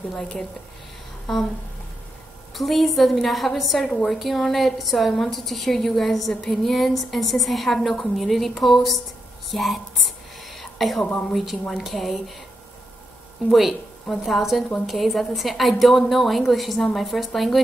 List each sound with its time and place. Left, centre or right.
0.1 s a woman's voice: centre
2.5 s a woman's voice: centre
10.5 s a sound: centre
11.1 s a woman's voice: left
11.7 s a woman's voice: centre
13.5 s a woman's voice: centre